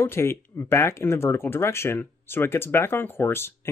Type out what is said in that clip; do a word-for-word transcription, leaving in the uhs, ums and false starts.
Rotate back in the vertical direction so it gets back on course and